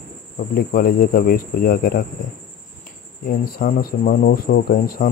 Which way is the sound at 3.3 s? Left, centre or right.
Left.